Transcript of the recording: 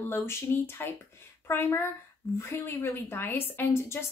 Lotiony type primer. Really, really nice. And just